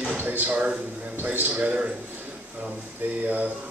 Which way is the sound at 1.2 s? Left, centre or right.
Right.